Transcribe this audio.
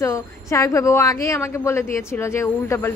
তো স্বাভাবিকভাবে ও আগেই আমাকে বলে দিয়েছিল যে উল্টাপাল্টা।